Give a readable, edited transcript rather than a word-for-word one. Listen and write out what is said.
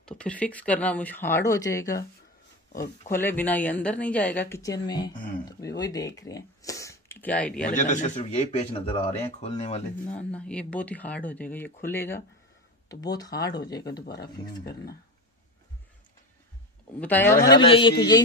तो फिर फिक्स करना मुझे हार्ड हो जाएगा और खोले बिना ये अंदर नहीं जाएगा किचन में। तो भी वही देख रहे हैं क्या आइडिया। मुझे तो इसके सिर्फ यही पेच नजर आ रहे हैं खोलने वाले। ना ना, ये बहुत ही हार्ड हो जाएगा, ये खुलेगा तो बहुत हार्ड हो जाएगा दोबारा फिक्स करना। बताया उन्होंने भी यही है कि यही।